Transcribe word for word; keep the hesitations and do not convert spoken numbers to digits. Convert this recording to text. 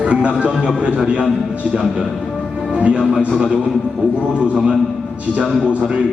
극락전 옆에 자리한 지장전은 미얀마에서 가져온 옥으로 조성한 지장보살을.